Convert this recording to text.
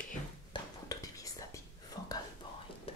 Che da un punto di vista di focal point.